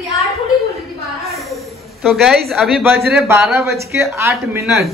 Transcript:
तो गाइज अभी बज रहे 12:08।